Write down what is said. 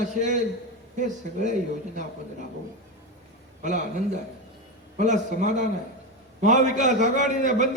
असेल, हे सगळ्या योजना आपण राबवल्या. मला आनंद आहे, मला समाधान आहे. महाविकास आघाडीने बंद.